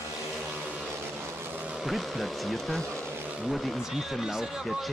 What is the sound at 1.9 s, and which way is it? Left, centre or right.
Speech, centre.